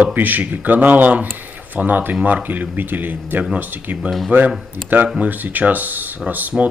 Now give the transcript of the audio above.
Подписчики канала, фанаты марки, любители диагностики BMW. Итак, мы сейчас рассмотрим.